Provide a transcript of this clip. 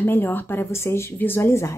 Melhor para vocês visualizarem.